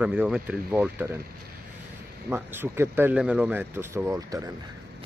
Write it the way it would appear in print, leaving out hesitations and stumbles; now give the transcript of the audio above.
Mi devo mettere il Voltaren. Ma su che pelle me lo metto sto Voltaren?